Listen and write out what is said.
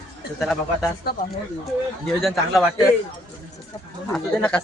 तर चला बघू आता, नियोजन चांगलं वाटतं. असू दे ना.